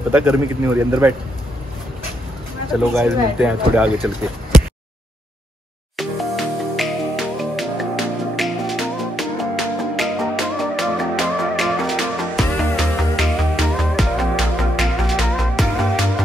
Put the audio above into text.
पता गर्मी कितनी हो रही है, अंदर बैठ। चलो गाइस मिलते हैं थोड़े आगे चल के।